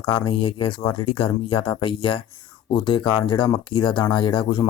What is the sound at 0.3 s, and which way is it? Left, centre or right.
Speech, centre.